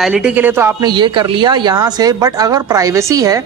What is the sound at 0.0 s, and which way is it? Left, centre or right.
A woman's voice, centre.